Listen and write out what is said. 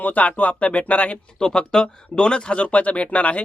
आठवा हप्ता भेटणार आहे, तो फक्त 2000 रुपयाचा भेटणार आहे.